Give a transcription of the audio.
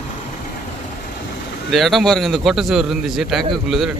இந்த இடம் பாருங்கள், இந்த கோட்டை சுவர் இருந்துச்சு டேங்குக்குள்ளது.